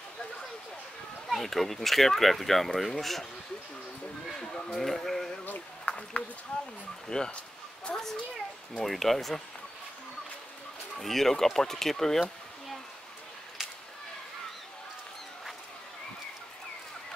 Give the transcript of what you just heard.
Ik hoop dat ik hem scherp krijg, de camera, jongens. Ja. Mooie duiven. Hier ook aparte kippen weer. Ja.